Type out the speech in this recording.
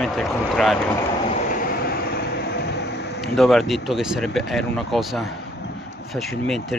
Il contrario. Dopo aver detto che era una cosa facilmente.